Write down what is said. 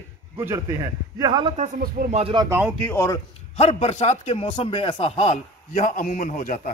गुजरते हैं। ये हालत है समसपुर माजरा गांव की और हर बरसात के मौसम में ऐसा हाल यह अमूमन हो जाता है।